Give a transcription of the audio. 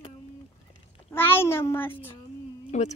Rhino. What's